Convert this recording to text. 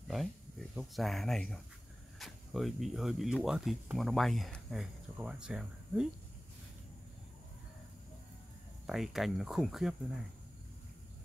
Đấy, để gốc già này hơi bị lũa thì mà nó bay. Đây cho các bạn xem. Đấy. Tay cành nó khủng khiếp thế này.